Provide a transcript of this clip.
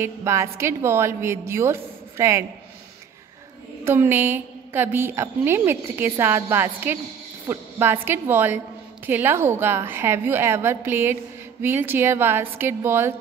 Basketball with your friend? तुमने कभी अपने मित्र के साथ बास्केटबॉल खेला होगा। Have you ever played wheelchair basketball?